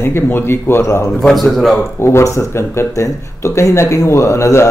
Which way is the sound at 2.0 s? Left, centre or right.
Left.